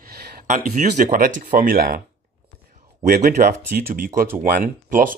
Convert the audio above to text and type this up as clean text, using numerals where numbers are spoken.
And if you use the quadratic formula, we are going to have t to be equal to 1 plus